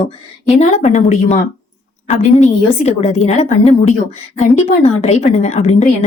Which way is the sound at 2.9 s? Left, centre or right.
Left.